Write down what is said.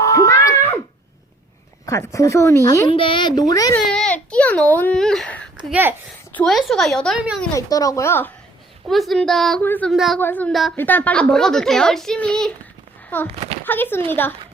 그만! 고소미. 아, 근데 노래를 끼워 넣은 그게 조회수가 8명이나 있더라고요. 고맙습니다. 고맙습니다. 고맙습니다. 일단 빨리 앞으로도 더 먹어볼게요. 열심히 하겠습니다.